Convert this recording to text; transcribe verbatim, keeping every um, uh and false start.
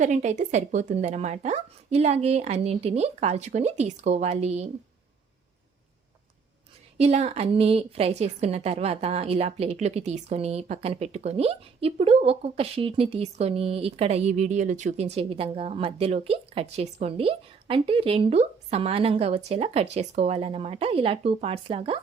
Current అయితే సరిపోతుందన్నమాట. ఇలాగే అన్నింటినీ కాల్చుకొని తీసుకోవాలి. ఇలా అన్నీ ఫ్రై చేసుకున్న తర్వాత ఇలా ప్లేట్లోకి తీసుకొని పక్కన పెట్టుకొని, ఇప్పుడు ఒక్కొక్క షీట్ని తీసుకొని ఇక్కడ ఈ వీడియోలో చూపించే విధంగా మధ్యలోకి కట్ చేసుకోండి. అంటే రెండు సమానంగా వచ్చేలా కట్ చేసుకోవాలన్నమాట. ఇలా టూ పార్ట్స్ లాగా.